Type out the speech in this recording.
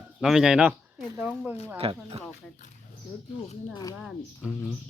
เนาะแม่ใหญ่เนาะ เฮ็ดลองเบิ่งว่า ครับ เพิ่นบอกให้จุดธูปอยู่หน้าบ้าน อืม